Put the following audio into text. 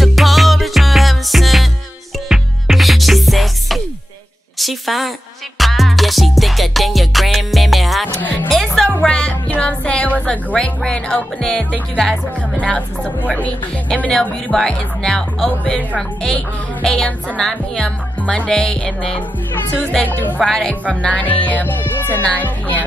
The cold bitch I'm heaven sent. She sexy, she fine. Yeah, she thicker than your grandmammy hot. It's a wrap, you know what I'm saying? It was a great grand opening. Thank you guys for coming out to support me. M&L Beauty Bar is now open from 8 a.m. to 9 p.m. Monday, and then Tuesday through Friday from 9 a.m. to 9 p.m.